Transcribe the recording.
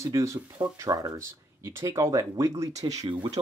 To do this with pork trotters, you take all that wiggly tissue, which